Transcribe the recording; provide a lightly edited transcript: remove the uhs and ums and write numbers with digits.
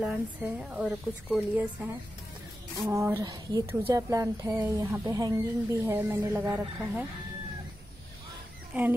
Plants हैं और कुछ कोलियस हैं और ये थूजा प्लांट है, यहाँ पे हैंगिंग भी है, मैंने लगा रखा है। एंड।